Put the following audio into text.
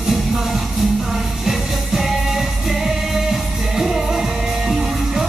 Let's just dance, dance, dance.